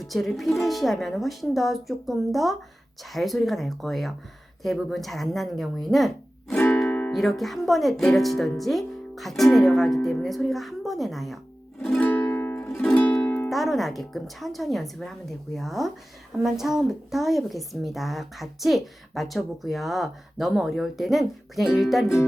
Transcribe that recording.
부채를 피듯이 하면 훨씬 더 조금 더 잘 소리가 날 거예요. 대부분 잘 안 나는 경우에는 이렇게 한 번에 내려치던지 같이 내려가기 때문에 소리가 한 번에 나요. 따로 나게끔 천천히 연습을 하면 되고요. 한번 처음부터 해보겠습니다. 같이 맞춰보고요. 너무 어려울 때는 그냥 일단.